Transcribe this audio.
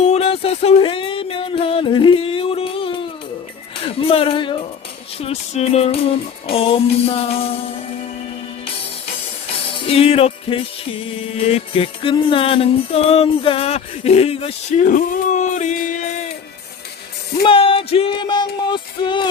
돌아서서 외면하는 이유를 말하여 줄 수는 없나. 이렇게 쉽게 끝나는 건가? 이것이 우리의 마지막 모습.